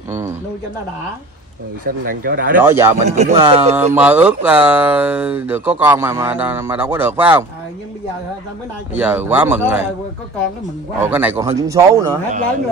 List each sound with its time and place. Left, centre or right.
1.9 s speech: right
2.5 s a man's voice: centre
3.1 s speech: right
3.9 s speech: centre
8.9 s a man's voice: centre
11.0 s a man's voice: centre